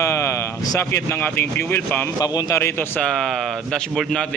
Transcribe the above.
socket ng ating fuel pump papunta rito sa dashboard natin.